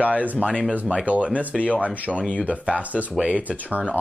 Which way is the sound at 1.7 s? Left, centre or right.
Right.